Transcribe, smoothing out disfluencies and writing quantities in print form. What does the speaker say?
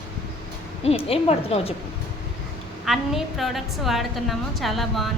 ఏం వాడుతున్నావు చెప్పు. అన్ని ప్రోడక్ట్స్ వాడుతున్నాము, చాలా బాగున్నాయి.